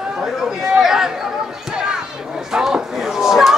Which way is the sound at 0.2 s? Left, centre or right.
Centre.